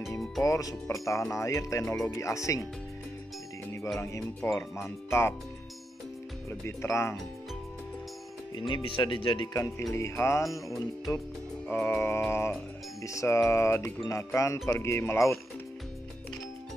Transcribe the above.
Impor, super tahan air, teknologi asing. Jadi ini barang impor, mantap, lebih terang. Ini bisa dijadikan pilihan untuk bisa digunakan pergi melaut.